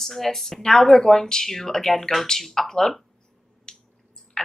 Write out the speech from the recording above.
This. Now we're going to, again, go to upload.